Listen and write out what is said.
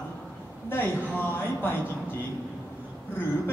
ได้หายไปจริงๆ หรือ